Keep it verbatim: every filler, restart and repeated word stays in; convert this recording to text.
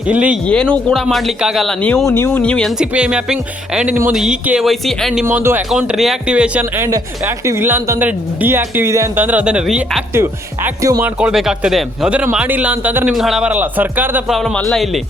ಇಲ್ಲಿ ಏನೂ ಕೂಡ ಮಾಡ್ಲಿಕ್ಕಾಗಲ್ಲ. ನೀವು ನೀವು ನೀವು N C P I mapping and ನಿಮ್ಮೊಂದು E K Y C and ನಿಮ್ಮೊಂದು ಅಕೌಂಟ್ ರಿಯಾಕ್ಟಿವೇಶನ್ ಆ್ಯಂಡ್ ಆ್ಯಕ್ಟಿವ್ ಇಲ್ಲ ಅಂತಂದರೆ, ಡಿಆಕ್ಟಿವ್ ಇದೆ ಅಂತಂದರೆ ಅದನ್ನು ರಿಆಕ್ಟಿವ್ ಆ್ಯಕ್ಟಿವ್ ಮಾಡ್ಕೊಳ್ಬೇಕಾಗ್ತದೆ. ಅದನ್ನು ಮಾಡಿಲ್ಲ ಅಂತಂದ್ರೆ ನಿಮ್ಗೆ ಹಣ ಬರಲ್ಲ. ಸರ್ಕಾರದ ಪ್ರಾಬ್ಲಮ್ ಅಲ್ಲ ಇಲ್ಲಿ.